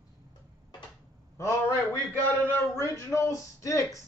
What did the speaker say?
All right, we've got an original sticks.